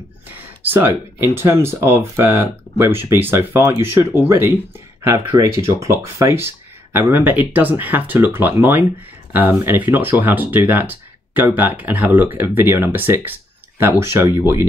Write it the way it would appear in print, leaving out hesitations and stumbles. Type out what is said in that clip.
So in terms of where we should be so far, you should already have created your clock face. And remember, it doesn't have to look like mine. And if you're not sure how to do that, go back and have a look at video number 6. That will show you what you